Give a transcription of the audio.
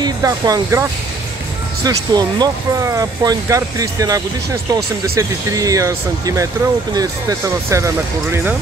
Дахуан Граф, също нов point guard, 31 годишен, 183 см от университета в Северна Каролина.